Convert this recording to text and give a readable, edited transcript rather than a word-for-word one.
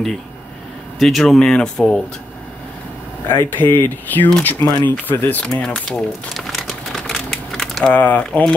Digital manifold. I paid huge money for this manifold.